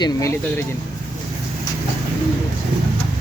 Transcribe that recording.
Jin, mili ta diri, Jin.